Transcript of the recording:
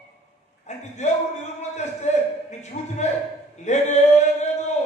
అంటే దేవుడు నిర్మూలన చేస్తే నీ జీవితమే లేనే లేదు.